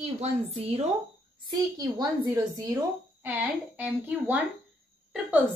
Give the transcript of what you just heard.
10, C की 100 and M की 1000।